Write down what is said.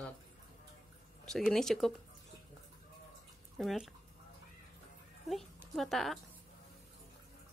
Segini cukup. Benar. Nih buat AA.